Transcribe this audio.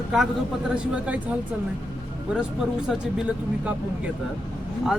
कागदोपत्राशिवाय काहीच हालचाल नाही. परस्पर ऊसाचे बिल तुम्ही कापून घेतात. आज.